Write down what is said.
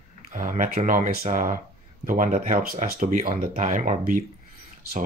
Metronome is the one that helps us to be on the time or beat. So